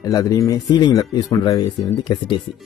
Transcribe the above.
எல்லாத்துலேயுமே சீலிங்கில் யூஸ் பண்ணுற ஏசி வந்து கெசட் ஏசி.